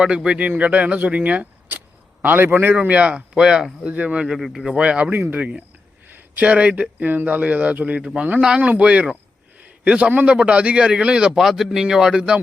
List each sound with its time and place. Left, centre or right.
0.0 s speech: centre
2.2 s a man's voice: right
2.7 s speech: right
3.4 s speech: centre
3.8 s speech: right
4.3 s speech: centre
4.6 s speech: centre
5.1 s speech: right
6.1 s a sound: right
6.4 s speech: right
8.7 s a man's voice: right
11.3 s speech: centre